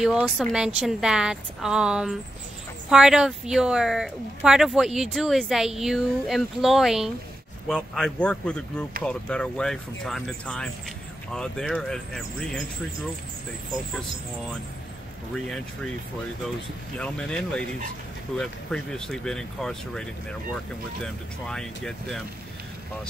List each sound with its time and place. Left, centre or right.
0.0 s speech: centre
15.3 s speech: centre
17.0 s speech: centre